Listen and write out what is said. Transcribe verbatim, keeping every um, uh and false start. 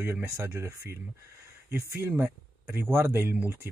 Io il messaggio del film. Il film riguarda il multiverso.